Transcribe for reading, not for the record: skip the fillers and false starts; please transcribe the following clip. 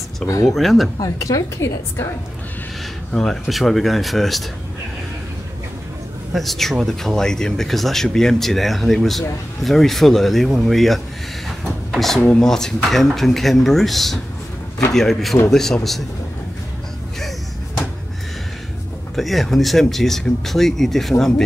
Let's have a walk round then. Okie dokie, let's go. Right, which way are we going first? Let's try the Palladium because that should be empty now, and it was very full earlier when we saw Martin Kemp and Ken Bruce. Video before this, obviously. But yeah, when it's empty, it's a completely different ambience.